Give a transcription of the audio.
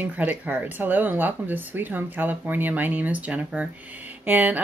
Credit cards. Hello and welcome to Sweet Home California. My name is Jennifer, and